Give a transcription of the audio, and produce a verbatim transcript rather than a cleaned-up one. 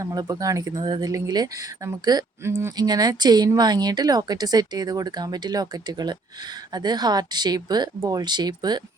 നമ്മളിപ്പോൾ കാണിക്കുന്നത്. അതല്ലെങ്കിൽ നമുക്ക് ഇങ്ങനെ ചെയിൻ വാങ്ങിയിട്ട് ലോക്കറ്റ് സെറ്റ് ചെയ്ത് കൊടുക്കാൻ പറ്റിയ ലോക്കറ്റുകൾ, അത് heart shape, ball shape.